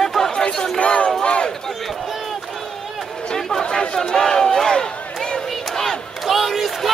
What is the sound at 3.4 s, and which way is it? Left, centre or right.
Chatter, centre.